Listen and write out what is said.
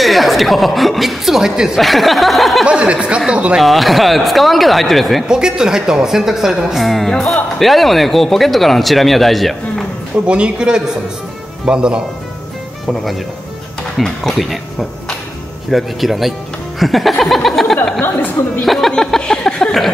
いや、いっつも入ってるんですよ。マジで使ったことない。あ、使わんけど入ってるやつね。ポケットに入ったまま洗濯されてます。やば。いやでもね、こうポケットからのチラ見は大事や。これボニークライドさんです。バンダナ。こんな感じの。うん、かっこいいね。はい。開ききらないっていう。なんでその微妙に。